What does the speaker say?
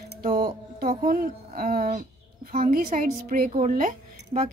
তো তখন fungicide spray করলে বা